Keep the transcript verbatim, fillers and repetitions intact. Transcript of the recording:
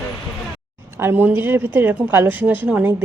আর মন্দিরের ভিতরে এরকম কালো সিংহাসনে অনেক।